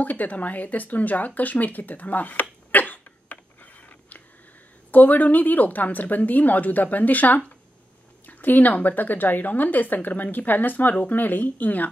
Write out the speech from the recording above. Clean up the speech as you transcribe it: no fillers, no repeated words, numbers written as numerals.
खित्ते थमां हे ते 57 कश्मीर खित्ते थमां। कोविड-19 दी रोकथाम सरबंधी मौजूदा बंदिशां 30 नवंबर तगर जारी रौह्ङन ते संक्रमण गी फैलने थमां रोकने लेई इयां।